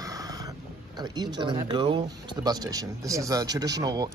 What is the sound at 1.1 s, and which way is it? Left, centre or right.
Speech, centre.